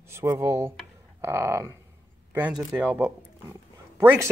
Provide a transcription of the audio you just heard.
Swivel, bends at the elbow, breaks